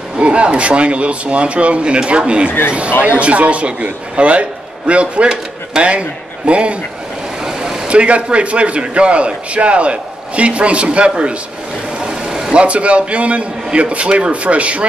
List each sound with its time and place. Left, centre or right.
0.2 s a man's voice: right
7.4 s a sound: centre
7.9 s a man's voice: right
12.0 s vehicle: right
12.5 s a man's voice: right